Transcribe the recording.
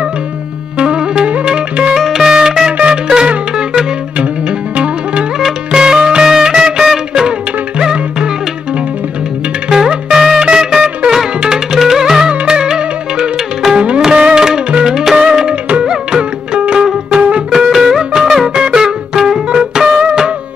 (no speech)